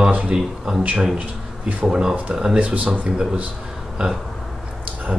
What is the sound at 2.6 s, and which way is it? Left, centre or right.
Speech, right.